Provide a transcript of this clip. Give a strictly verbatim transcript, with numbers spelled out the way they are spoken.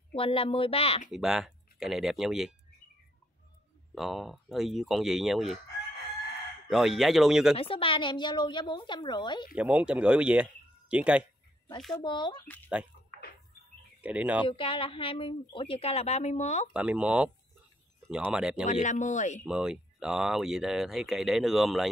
Hoành là mười ba. mười ba. Cây này đẹp nha quý vị. Nó nó y như con gì nha quý vị. Rồi giá giao lưu nhiêu cưng? Mã số ba này em giao lưu giá bốn trăm rưỡi. Giá bốn trăm rưỡi quý vị. Chuyển cây. Mã số bốn. Đây. Cây để nôm. Chiều cao là hai mươi, ủa chiều cao là ba mươi mốt. ba mươi mốt. Nhỏ mà đẹp nha quý vị. Hoành là mười. mười. Đó quý vị thấy cây để nó gom lại.